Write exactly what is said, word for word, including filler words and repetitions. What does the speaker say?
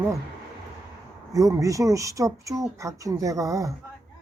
요 미싱 시접 쭉 박힌 데가.